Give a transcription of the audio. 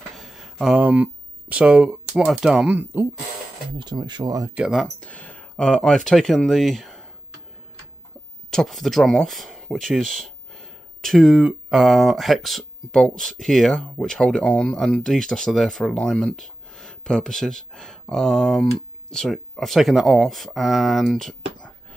So what I've done, I need to make sure I get that. I've taken the top of the drum off, which is two hex bolts here, which hold it on, and these just are there for alignment purposes. So I've taken that off, and